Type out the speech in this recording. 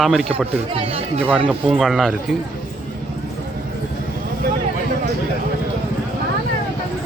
பராமரிக்கப்பட்டு இருக்குது. இங்கே பாருங்கள், பூங்காலாம் இருக்குது.